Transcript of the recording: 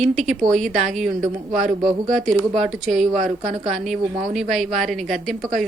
ఇంటికి పోయి దాగియుండుము. వారు బహుగా తిరుగుబాటు చేయువారు కనుక నీవు మౌనివై వారిని గద్దింపక.